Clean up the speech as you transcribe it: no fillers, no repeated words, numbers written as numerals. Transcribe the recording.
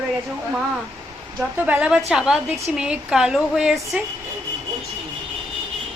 হয়ে গেছে। ও মা, যত বেলা বাড়ছে আবার দেখছি মেঘ কালো হয়ে এসছে।